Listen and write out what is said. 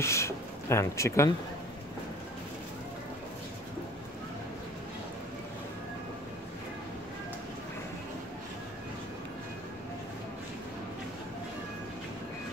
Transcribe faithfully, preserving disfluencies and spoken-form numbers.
And chicken.